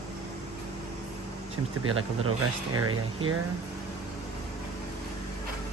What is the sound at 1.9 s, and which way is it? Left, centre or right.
Speech, right.